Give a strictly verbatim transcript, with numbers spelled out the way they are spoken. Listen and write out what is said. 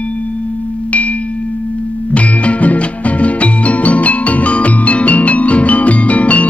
(no speech)